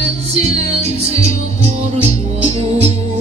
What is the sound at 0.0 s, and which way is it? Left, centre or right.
Music, right.